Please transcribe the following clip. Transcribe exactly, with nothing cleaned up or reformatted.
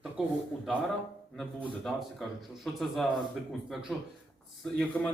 Такого удара не буде. Да? Всі кажуть, що, що це за дикунство. Якщо з- як у мене.